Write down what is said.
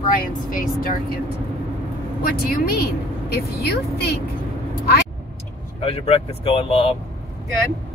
Brian's face darkened. What do you mean? If you think I... How's your breakfast going, Mom? Good.